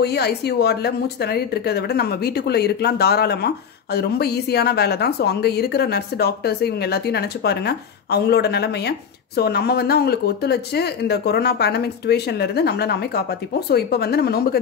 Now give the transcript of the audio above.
போய் ஐசியூ வார்டில் மூச்சு திணறிட்டு இருக்கிறத விட நம்ம வீட்டுக்குள்ளே இருக்கலாம் தாராளமாக. அது ரொம்ப ஈஸியான வேலை தான். ஸோ அங்கே இருக்கிற நர்ஸ், டாக்டர்ஸ் இவங்க எல்லாத்தையும் நினச்சி பாருங்க அவங்களோட நிலமைய. ஸோ நம்ம வந்து அவங்களுக்கு ஒத்துழைச்சு இந்த கொரோனா பேண்டமிக் சுச்சுவேஷன்லேருந்து நம்மளை நாமே காப்பாற்றிப்போம். ஸோ இப்போ வந்து நம்ம நோம்பு.